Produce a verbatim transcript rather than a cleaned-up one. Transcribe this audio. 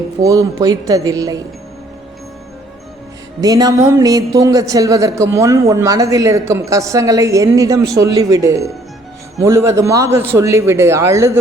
எப்போதும் பொய்த்ததில்லை. தினமும் நீ தூங்கச் செல்வதற்கு முன் உன் மனதில் இருக்கும் கஷ்டங்களை என்னிடம் சொல்லிவிடு. முழுவதுமாக சொல்லிவிடு. அழுது.